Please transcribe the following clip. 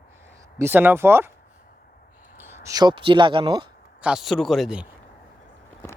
বিছানোর পর সবজি লাগানো কাজ শুরু করে দিই।